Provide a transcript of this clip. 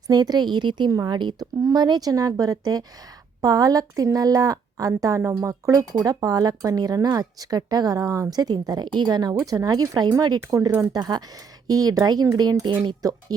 ಸ್ನೇಹಿತರೆ, ಈ ರೀತಿ ಮಾಡಿ ತುಂಬಾ ಚೆನ್ನಾಗಿ ಬರುತ್ತೆ. ಪಾಲಕ್ ತಿನ್ನಲ್ಲ ಅಂತ ಅನ್ನೋ ಮಕ್ಕಳು ಕೂಡ ಪಾಲಕ್ ಪನ್ನೀರನ್ನು ಅಚ್ಚುಕಟ್ಟಾಗಿ ಆರಾಮ್ಸೆ ತಿಂತಾರೆ. ಈಗ ನಾವು ಚೆನ್ನಾಗಿ ಫ್ರೈ ಮಾಡಿ ಇಟ್ಕೊಂಡಿರುವಂತಹ ಈ ಡ್ರೈ ಇಂಗ್ರೀಡಿಯೆಂಟ್ ಏನಿತ್ತು, ಈ